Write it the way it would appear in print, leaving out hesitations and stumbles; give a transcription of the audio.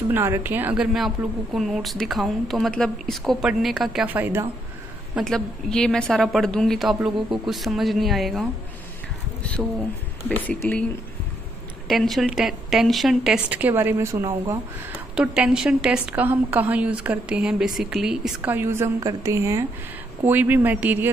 बना रखे हैं। अगर मैं आप लोगों को नोट्स दिखाऊं तो मतलब इसको पढ़ने का क्या फ़ायदा, मतलब ये मैं सारा पढ़ दूंगी तो आप लोगों को कुछ समझ नहीं आएगा। So basically tension test के बारे में सुना होगा। तो टेंशन टेस्ट का हम कहाँ यूज़ करते हैं? बेसिकली इसका यूज़ हम करते हैं कोई भी मटेरियल।